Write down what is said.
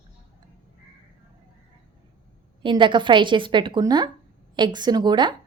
ఇందాక ఫ్రై చేసి పెట్టుకున్న ఎగ్స్ను కూడా.